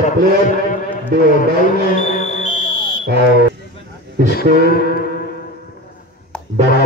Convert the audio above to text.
Player do और die में और स्कोर।